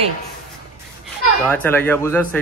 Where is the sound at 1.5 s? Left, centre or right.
Centre.